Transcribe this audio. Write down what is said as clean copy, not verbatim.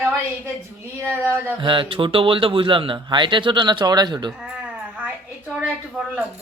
আবার এইটা ঝুলিয়ে দেওয়া যাবে। হ্যাঁ, ছোট বলতে বুঝলাম না, হাইটে ছোট না চওড়া ছোট? হ্যাঁ, এই চড়া একটু বড় লাগবে।